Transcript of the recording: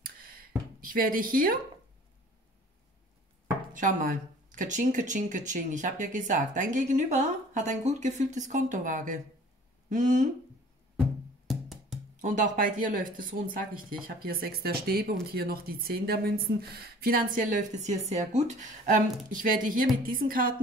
Ich werde hier, schau mal, Katsching, Katsching, Katsching. Ich habe ja gesagt, dein Gegenüber hat ein gut gefülltes Konto, Waage. Hm. Und auch bei dir läuft es rund, sag ich dir. Ich habe hier 6 der Stäbe und hier noch die 10 der Münzen. Finanziell läuft es hier sehr gut. Ich werde hier mit diesen Karten